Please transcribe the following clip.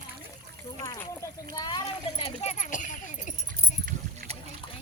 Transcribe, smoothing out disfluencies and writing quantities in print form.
శృంగారం ఉంటుంది నా బిడ్డ.